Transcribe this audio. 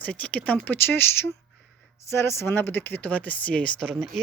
Це тільки там почищу. Зараз вона буде квітувати з цієї сторони. І